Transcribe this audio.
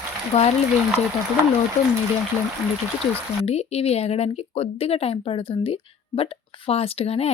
గారెలు వేయించేటప్పుడు లో to medium flame ఉండేటట్టు చూసుకోండి. ఇవి ఏగడానికి కొద్దిగా టైం పడుతుంది. బట్ ఫాస్ట్గానే.